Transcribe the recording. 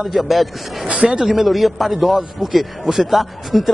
Diabéticos, centro de melhoria para idosos, porque você está